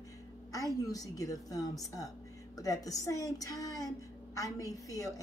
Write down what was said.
I usually get a thumbs up, but at the same time, I may feel